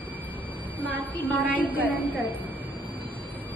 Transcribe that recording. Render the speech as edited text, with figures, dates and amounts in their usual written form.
Market demand curve.